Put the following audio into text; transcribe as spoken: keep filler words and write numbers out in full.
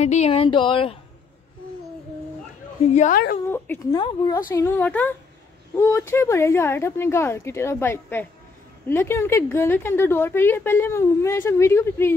दी door यार, वो इतना बुरा सीन हुआ था, वो अच्छे भरे जा रहे थे अपने घर की तरफ बाइक पे, लेकिन उनके गले के अंदर डोर पड़ी है। पहले मैं मैं ऐसा वीडियो भी।